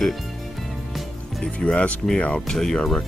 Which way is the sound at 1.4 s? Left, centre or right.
Left.